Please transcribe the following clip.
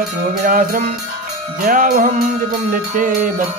विनाशनं जयावहं जपं नित्ये।